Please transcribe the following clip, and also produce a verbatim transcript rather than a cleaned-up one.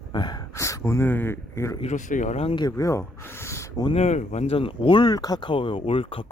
네, 오늘 이로써 열한 개고요. 오늘 완전 all 카카오예요. All 카카오.